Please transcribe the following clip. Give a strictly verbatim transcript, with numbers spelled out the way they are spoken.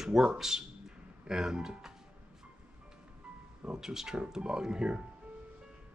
Works. And I'll just turn up the volume here.